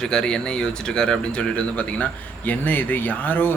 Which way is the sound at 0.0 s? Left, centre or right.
Centre.